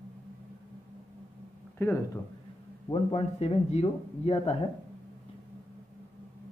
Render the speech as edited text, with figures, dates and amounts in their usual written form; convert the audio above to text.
ठीक है दोस्तों, 1.70 ये आता है।